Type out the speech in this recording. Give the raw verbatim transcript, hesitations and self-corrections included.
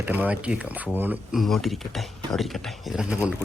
മാറ്റി വെക്കാം. ഫോൺ ഇങ്ങോട്ടിരിക്കട്ടെ, അവിടെ ഇരിക്കട്ടെ. ഇത് രണ്ടും കൊണ്ട്.